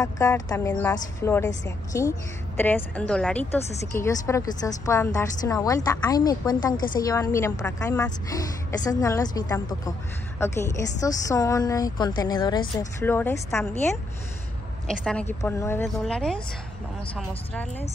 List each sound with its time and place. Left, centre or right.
0.0 s a woman's voice: centre
14.9 s speech: centre